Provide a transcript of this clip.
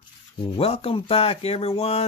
Welcome back, everyone.